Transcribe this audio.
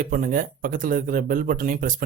பண்ணுங்கள். பக்கத்தில் இருக்கிற பெல் பட்டனையும் ப்ரெஸ்.